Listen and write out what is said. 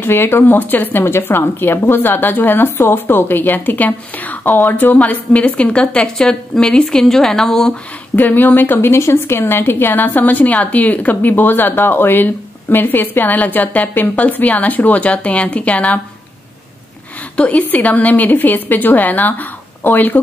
Hydrate और moisture इसने मुझे फराहम किया, बहुत ज़्यादा जो है ना सॉफ्ट हो गई है, ठीक है। और जो हमारे मेरे स्किन का टेक्सचर, मेरी स्किन जो है ना वो गर्मियों में कॉम्बिनेशन स्किन है, ठीक है ना, समझ नहीं आती, कभी बहुत ज़्यादा ऑयल मेरे फेस पे आने लग जाता है, पिंपल्स भी आना शुरू हो जाते हैं, ठीक है ना। तो इस सीरम ने मेरे फेस पे जो है ना ऑयल को